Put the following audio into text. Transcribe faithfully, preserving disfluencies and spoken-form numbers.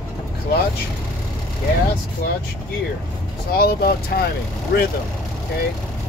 Clutch, gas, clutch, gear. It's all about timing, rhythm, okay?